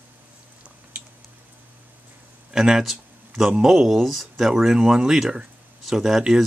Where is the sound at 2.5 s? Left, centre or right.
Centre.